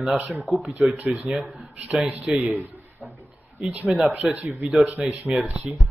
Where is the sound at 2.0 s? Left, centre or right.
Centre.